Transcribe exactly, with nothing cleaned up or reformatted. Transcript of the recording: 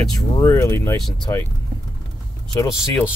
It's really nice and tight. So it'll seal.